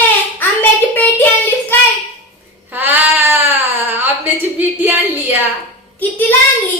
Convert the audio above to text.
आंब्याची पेटी आणलीस काय? हा, आंब्याची पेटी आणली या. कितीला आणली?